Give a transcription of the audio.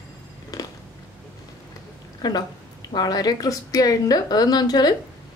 കണ്ടോ, വളരെ ക്രിസ്പി ആയിട്ടുണ്ട്. അതെന്താണെന്ന് വെച്ചാൽ